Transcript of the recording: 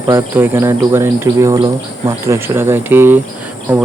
Park. তো এখানে ঢোকার এন্ট্রি ফি হলো মাত্র 100 টাকা। এটি।